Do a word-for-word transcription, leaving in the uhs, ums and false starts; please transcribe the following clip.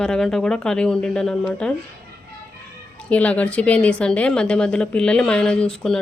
అరగంట కూడా ఖాళీ ఉండిండను అనమాట. ఇలా గడిచిపోయింది ఈ సండే. మధ్య మధ్యలో పిల్లల్ని మా ఆయన చూసుకున్నాడు.